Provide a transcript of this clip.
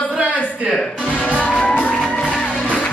Здрасте!